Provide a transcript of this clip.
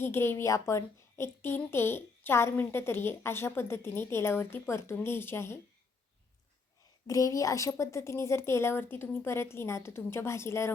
ही gravy आपण एक 3 ते 4 मिनटं तरी अशा पद्धतीने तेलावरती परतून घ्यायची आहे. ग्रेव्ही अशा पद्धतीने जर तेलावरती तुम्ही परतली ना तर तुमच्या भाजीला रंग.